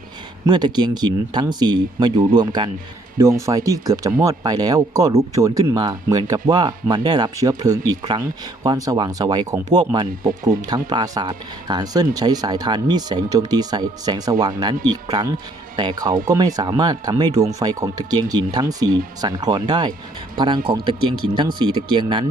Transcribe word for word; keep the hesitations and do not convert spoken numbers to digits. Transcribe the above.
เมื่อตะเกียงหินทั้งสี่มาอยู่รวมกัน ดวงไฟที่เกือบจะมอดไปแล้วก็ลุกโชนขึ้นมาเหมือนกับว่ามันได้รับเชื้อเพลิงอีกครั้ง ความสว่างไสวของพวกมันปกคลุมทั้งปราสาท หานเซินใช้สายธารมีดแสงโจมตีใส่แสงสว่างนั้นอีกครั้ง แต่เขาก็ไม่สามารถทำให้ดวงไฟของตะเกียงหินทั้งสี่สั่นคลอนได้ พลังของตะเกียงหินทั้งสี่ตะเกียงนั้น